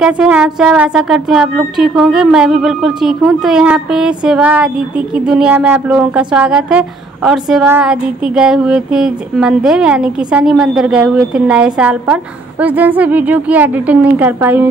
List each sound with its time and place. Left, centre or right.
0.0 s speech: centre